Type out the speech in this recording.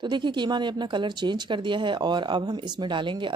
तो देखिए कीमा ने अपना कलर चेंज कर दिया है और अब हम इसमें डालेंगे।